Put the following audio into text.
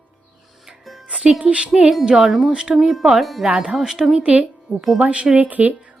শ্রীকৃষ্ণের জন্মাষ্টমীর পর রাধা অষ্টমীতে উপবাস রেখে।